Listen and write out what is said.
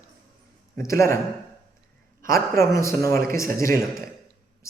మిత్రులారా, heart problems ఉన్న వాళ్ళకి సర్జరీలు అవుతాయి.